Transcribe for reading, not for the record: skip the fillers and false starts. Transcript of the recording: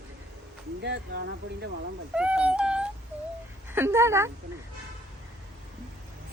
എന്റെ കാണാപ്പൊടിന്റെ വളം വലിച്ചെടുക്കാൻ. എന്താടാ?